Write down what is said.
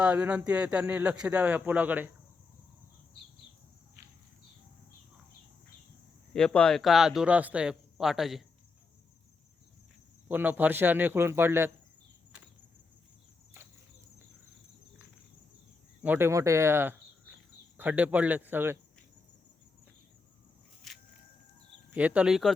विनंती आहे, त्यांनी लक्ष द्यावे ह्या पुलाकडे. हे पाय काय दुरास्त आहे पाटाची, पूर्ण फरशा निखळून पडल्यात, मोठे मोठे खड्डे पडलेत सगळे. हे तर इकड.